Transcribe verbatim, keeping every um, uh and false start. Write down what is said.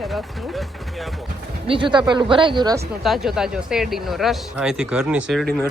રસનું. બીજું તો પેલું ભરાઈ ગયું રસનું, તાજો તાજો શેરડીનો રસ. અહીંથી ઘરની શેરડીનો.